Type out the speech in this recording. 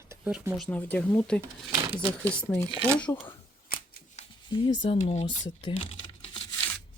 Тепер можна вдягнути захисний кожух і заносити.